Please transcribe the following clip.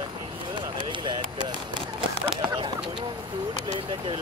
වල රන්වේ එක ලෑන්ඩ් කරන්නේ. චූටි ප්ලේන් එකක්.